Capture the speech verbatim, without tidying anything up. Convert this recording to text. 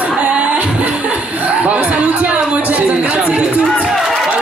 Eh, lo salutiamo Jason, grazie Sì, ciao, di tutto.